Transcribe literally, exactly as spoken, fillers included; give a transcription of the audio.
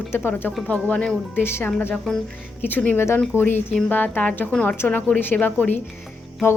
করতে পারো, যখন ভগবানের উদ্দেশ্যে আমরা যখন কিছু নিবেদন করি কিংবা তার যখন অর্চনা করি, সেবা করি। ভগবান।